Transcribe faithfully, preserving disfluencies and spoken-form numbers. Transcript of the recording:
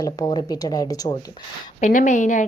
ചിലപ്പോൾ റിപ്പീറ്റഡ് ആയിട്ട് ചോദിക്കും. പിന്നെ മെയിനായിട്ട്.